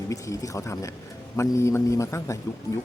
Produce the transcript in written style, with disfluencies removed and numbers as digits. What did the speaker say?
วิธีที่เขาทำเนี่ยมันมีมาตั้งแต่ยุค